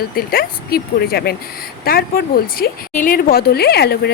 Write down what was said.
তেলটা স্কিপ করে যাবেন। তারপর বলছি, তেলের বদলে অ্যালোভেরা।